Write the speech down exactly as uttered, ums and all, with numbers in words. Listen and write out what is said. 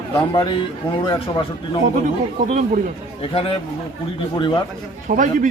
দামবাড়ি পনেরো একশো বাষট্টি নম্বর কতজন কতজন পরিবার? এখানে কুড়িটি পরিবার। সবাই কি?